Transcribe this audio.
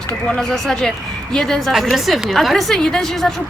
To było na zasadzie jeden zaczął Agresywnie, tak? Agresywnie. Jeden się zaczął.